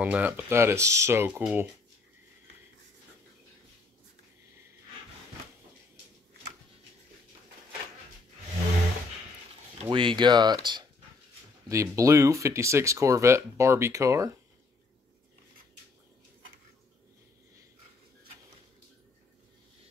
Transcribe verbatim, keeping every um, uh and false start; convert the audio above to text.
On that, but that is so cool. We got the blue fifty-six Corvette Barbie car.